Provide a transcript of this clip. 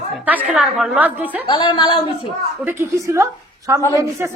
তাস খেলার ঘর লজ গেছে, গলার মালাও নিছে, ওটা কি কি ছিল সব নিয়ে নিছে।